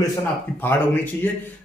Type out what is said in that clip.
आपकी फाड़ होनी चाहिए।